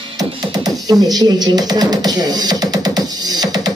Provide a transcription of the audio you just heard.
Initiating sound check.